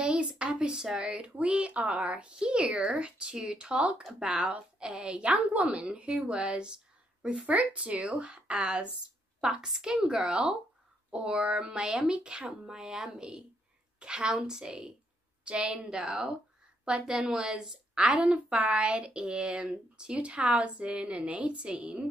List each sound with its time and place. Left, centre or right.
0.0 s a sound: right
1.0 s a woman's voice: right
5.1 s a woman's voice: right